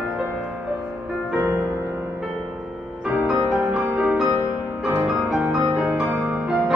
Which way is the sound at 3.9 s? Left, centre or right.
Centre.